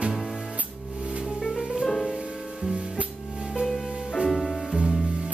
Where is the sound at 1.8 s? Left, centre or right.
Centre.